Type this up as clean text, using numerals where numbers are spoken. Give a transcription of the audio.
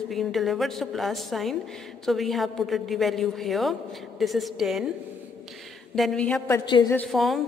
Being delivered, so plus sign. So we have put the value here. This is 10. Then we have purchases from.